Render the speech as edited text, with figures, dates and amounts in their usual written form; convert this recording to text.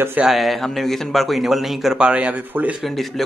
जब से आया है हम नेविगेशन बार को इनेबल नहीं कर पा रहे हैं या फिर full screen display.